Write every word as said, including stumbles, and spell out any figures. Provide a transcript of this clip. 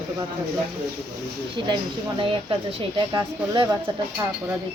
বাচ্চার জন্য সেলাই মেশিন মনে হয় একটা, যে সেইটাই কাজ করলে বাচ্চাটা খাওয়া পড়া দিতে।